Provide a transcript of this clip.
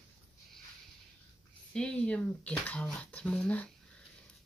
Сеюм қаватмона.